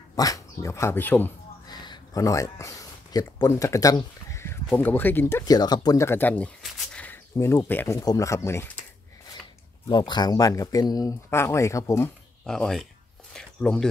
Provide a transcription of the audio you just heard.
ไป เดี๋ยวพาไปชมพ่อน้อยเฮ็ดป่นจักจั่น ผมก็บ่เคยกินจักเทื่อหรอกครับ ป่นจักจั่นนี่ เมนูแปลกของผมล่ะครับมื้อนี้ รอบข้างบ้านก็เป็นป่าอ้อยครับผม ป่าอ้อย ร่มรื่น